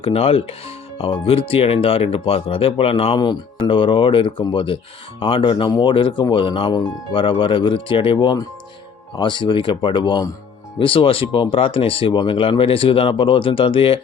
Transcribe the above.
நாள் அவர் விருத்தி அடைந்தார் என்று பார்க்கிறோம். அதே போல் நாமும் ஆண்டவரோடு இருக்கும்போது, ஆண்டவர் நம்மோடு இருக்கும்போது நாமும் வர வர விருத்தி அடைவோம், ஆசீர்வதிக்கப்படுவோம். விசுவாசிப்போம், பிரார்த்தனை செய்வோம். எங்கள் அன்பை நேசிக்கிறதான பரலோகத்தின் தந்தையே.